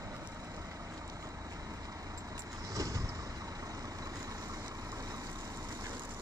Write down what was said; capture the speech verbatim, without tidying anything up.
(no speech)